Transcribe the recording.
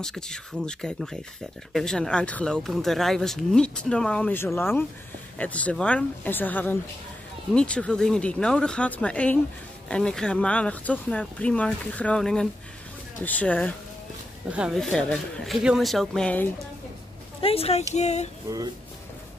Maskertjes gevonden, dus kijk nog even verder. We zijn eruit gelopen, want de rij was niet normaal meer zo lang. Het is te warm en ze hadden niet zoveel dingen die ik nodig had, maar één. En ik ga maandag toch naar Primark in Groningen. Dus we gaan weer verder. Gideon is ook mee. Hey schatje. Hoi.